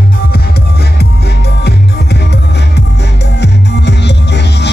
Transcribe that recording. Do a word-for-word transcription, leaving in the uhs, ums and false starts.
(no speech)